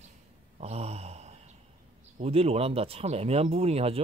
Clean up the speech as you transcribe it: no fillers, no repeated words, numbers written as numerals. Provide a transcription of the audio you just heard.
아, 5대1 원한다. 참 애매한 부분이긴 하죠.